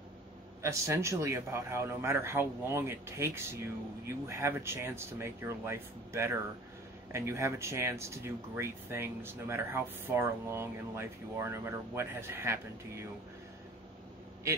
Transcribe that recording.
Essentially about how no matter how long it takes you, you have a chance to make your life better, and you have a chance to do great things no matter how far along in life you are, no matter what has happened to you. It